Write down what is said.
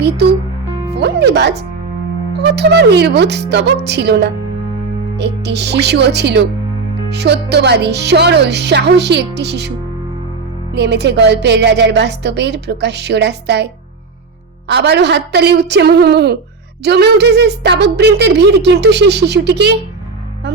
ভীতু, ফন্দিবাজ অথবা নির্বোধ স্তবক ছিল না। একটি শিশুও ছিল, সত্যবাদী, সরল, সাহসী একটি শিশু। নেমেছে গল্পের রাজার বাস্তবের প্রকাশ্য রাস্তায়। আবারও হাততালি উঠছে মুহুর্মুহু, জমে উঠেছে স্তাবকবৃন্দের ভিড়। কিন্তু সেই শিশুটিকে।